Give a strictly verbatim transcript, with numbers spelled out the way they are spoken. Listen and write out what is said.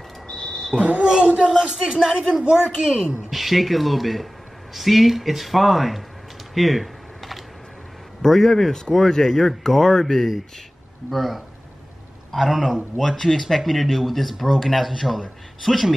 Bro, the left stick's not even working. Shake it a little bit. See? It's fine. Here. Bro, you haven't even scored yet. You're garbage. Bruh, I don't know what you expect me to do with this broken ass controller. Switch me.